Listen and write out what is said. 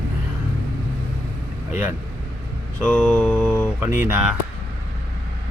Ayan. So kanina.